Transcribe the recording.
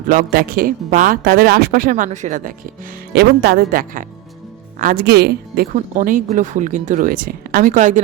Blog দেখে বা তাদের আশপাশের মানুষেরা দেখে এবং তাদের দেখায়। আজকে দেখুন অনেকগুলো ফুল কিন্তু রয়েছে। আমি কয়েকদিন